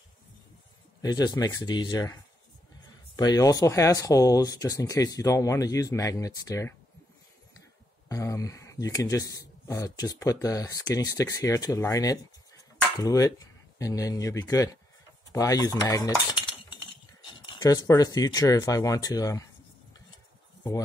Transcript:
It just makes it easier. But it also has holes just in case you don't want to use magnets there. You can just put the SkinnyStix here to line it, glue it, and then you'll be good. But I use magnets just for the future if I want to.